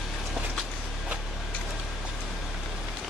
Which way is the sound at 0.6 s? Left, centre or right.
Centre.